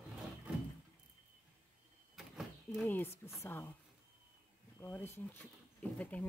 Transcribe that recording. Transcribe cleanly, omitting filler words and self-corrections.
E é isso, pessoal. Agora a gente vai terminar.